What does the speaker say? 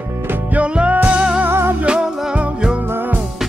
Your love, your love, your love.